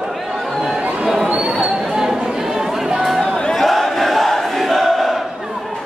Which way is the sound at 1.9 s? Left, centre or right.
Centre.